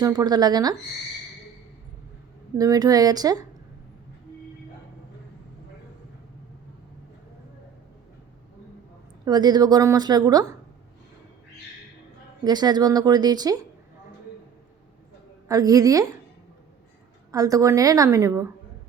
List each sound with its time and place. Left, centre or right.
0.0 s a woman's voice: centre
2.6 s a woman's voice: centre
9.2 s a woman's voice: centre
12.5 s a woman's voice: centre
15.4 s a woman's voice: centre
17.3 s a woman's voice: centre